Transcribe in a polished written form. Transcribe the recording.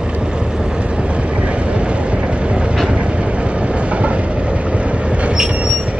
(no speech)